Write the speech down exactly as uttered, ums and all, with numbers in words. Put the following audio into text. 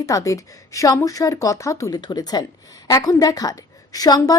তাদের সমস্যার কথা তুলে ধরেছেন। এখন দেখার সংবাদ।